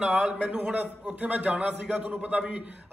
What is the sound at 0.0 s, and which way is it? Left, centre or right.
Speech, centre.